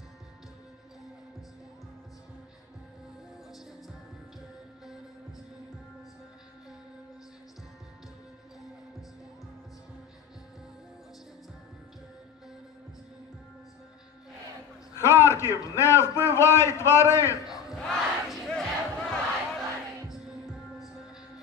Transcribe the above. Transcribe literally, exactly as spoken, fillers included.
Харків, не вбивай тварин!